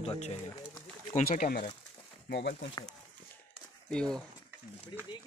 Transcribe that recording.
तो अच्छा है यार। कौन सा कैमरा है? मोबाइल कौन सा है? वीवो।